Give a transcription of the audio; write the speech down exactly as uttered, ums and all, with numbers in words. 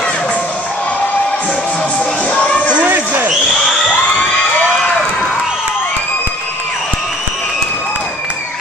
Who is this?